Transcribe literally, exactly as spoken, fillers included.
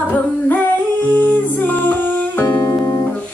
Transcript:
Amazing.